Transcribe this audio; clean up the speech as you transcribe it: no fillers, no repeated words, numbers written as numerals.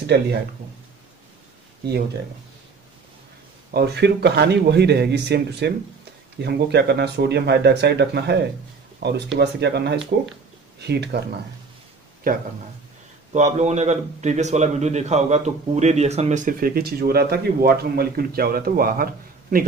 Acetaldehyde को, ये हो जाएगा। और फिर कहानी वही रहेगी same to same कि हमको क्या करना है, सोडियम हाइड्रोक्साइड रखना है और उसके बाद से क्या करना है, इसको हीट करना है। क्या करना है, तो आप लोगों ने अगर प्रीवियस वाला वीडियो देखा होगा तो पूरे रिएक्शन में सिर्फ एक ही चीज हो रहा था कि वाटर मॉलिक्यूल क्या हो रहा था, बाहर निकल।